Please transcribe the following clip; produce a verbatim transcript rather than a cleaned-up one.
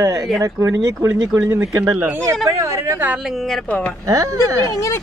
ഇങ്ങനെ കുനിങ്ങി കുളിഞ്ഞ് കുളിഞ്ഞ് നിക്കണ്ടല്ലോ. എപ്പോഴും ഓരോരോ കാറിൽ ഇങ്ങനെ പോവാം. ഇങ്ങനെ.